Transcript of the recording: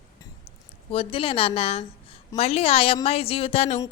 వద్దులే నాన్న, మళ్ళీ ఆ అమ్మాయి జీవితాన్ని.